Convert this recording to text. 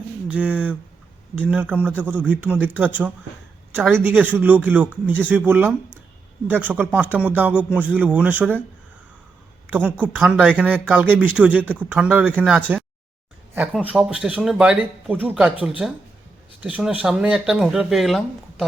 যে জেনারেল কামরাতে কত ভিড় তোমরা দেখতে পাচ্ছ, চারিদিকে শুধু লোকই লোক। নিচে শুয়ে পড়লাম। যাক, সকাল 5টার মধ্যে আমাকে পৌঁছে দিল ভুবনেশ্বরে। তখন খুব ঠান্ডা এখানে, কালকেই বৃষ্টি হয়েছে, তো খুব ঠান্ডা এখানে আছে। এখন সব স্টেশনের বাইরে প্রচুর কাজ চলছে। স্টেশনের সামনেই একটা আমি হোটেল পেয়ে গেলাম। খুব।